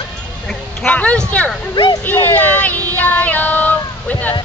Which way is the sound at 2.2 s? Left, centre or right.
Centre.